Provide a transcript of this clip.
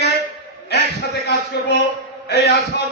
একসাথে কাজ করব, এই আশা।